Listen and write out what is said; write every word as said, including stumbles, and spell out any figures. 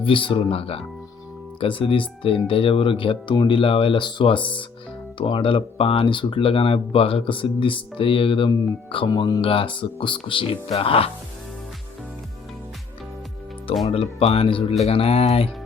विसरू नका. कसं दिसतंय? आणि त्याच्याबरोबर घ्या तोंडी लावायला सॉस. तोंडाला पाणी सुटलं का नाही बघा, कसं दिसतंय एकदम खमंग असं कुसकुशीत. हा, तोंडाला पाणी सुटलं का नाही?